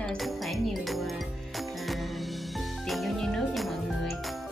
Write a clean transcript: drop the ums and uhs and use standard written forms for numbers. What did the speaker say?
Sức khỏe nhiều, tiền vô như nước nha mọi người.